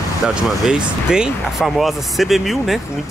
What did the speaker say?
Da última vez. Tem a famosa CB1000, né?